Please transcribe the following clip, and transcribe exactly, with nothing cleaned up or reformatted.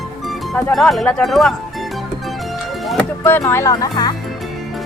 เราจะรอดหรือเราจะร่วง ยูทูบเบอร์น้อยเรานะคะ